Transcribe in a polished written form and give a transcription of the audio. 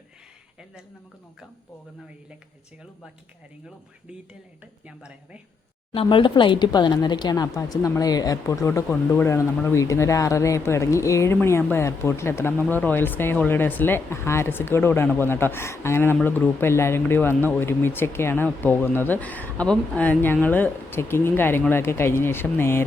എന്തായാലും നമുക്ക് നോക്കാം, പോകുന്ന വഴിയിലെ കാഴ്ചകളും ബാക്കി കാര്യങ്ങളും ഡീറ്റെയിൽ ആയിട്ട് ഞാൻ പറയാവേ. നമ്മളുടെ ഫ്ലൈറ്റ് 11:30-ക്കാണ്. അപ്പോൾ അച്ഛൻ നമ്മളെ എയർപോർട്ടിലോട്ട് കൊണ്ടുവിടുകയാണ്. നമ്മൾ വീട്ടിൽ നിന്ന് ഒരു 6:30 ആയപ്പോൾ ഇറങ്ങി 7 മണിയാകുമ്പോൾ എയർപോർട്ടിലെത്തണം. നമ്മൾ റോയൽ സ്കൈ ഹോളിഡേയ്സിലെ ഹാരിസക്കോട് കൂടെയാണ് പോകുന്നത് കേട്ടോ. അങ്ങനെ നമ്മൾ ഗ്രൂപ്പ് എല്ലാവരും കൂടി വന്ന് ഒരുമിച്ചൊക്കെയാണ് പോകുന്നത്. അപ്പം ഞങ്ങൾ ചെക്കിങ്ങും കാര്യങ്ങളൊക്കെ കഴിഞ്ഞതിന് ശേഷം നേരെ.